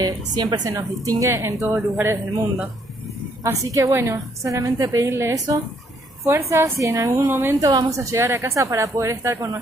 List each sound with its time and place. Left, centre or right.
0.0 s a woman's voice: right
3.4 s a woman's voice: right
5.0 s a woman's voice: right
7.6 s a woman's voice: right